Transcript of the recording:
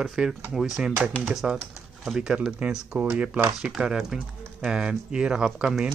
और फिर वही सेम पैकिंग के साथ अभी कर लेते हैं इसको ये प्लास्टिक का रैपिंग। एंड ये रहा आपका मेन।